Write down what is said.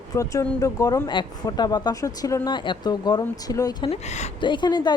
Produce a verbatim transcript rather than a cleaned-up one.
প্রচণ্ড গরম, এক ফোঁটা বাতাসও ছিল না, এত গরম ছিল এখানে। তো এখানে।